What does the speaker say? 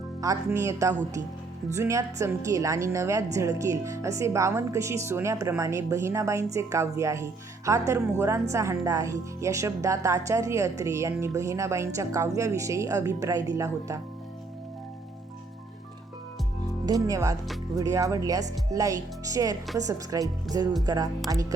आत्मीयता होती. जुन्यात चमकेल आणि नव्यात झळकेल असे बावनकशी सोन्याप्रमाणे बहिणाबाईंचे काव्य आहे. हा तर मोहरांचा हंडा आहे, या शब्दात आचार्य अत्रे यांनी बहिणाबाईंच्या काव्याविषयी अभिप्राय दिला होता. धन्यवाद. व्हिडिओ आवडल्यास लाईक, शेअर व सबस्क्राईब जरूर करा आणि.